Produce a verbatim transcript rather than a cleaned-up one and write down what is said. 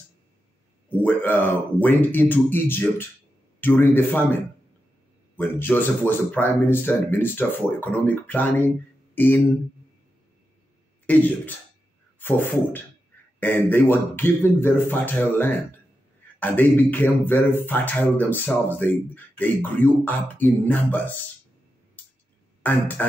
uh, went into Egypt during the famine, when Joseph was the prime minister and minister for economic planning in Egypt for food. And they were given very fertile land, and they became very fertile themselves. They, they grew up in numbers. And, and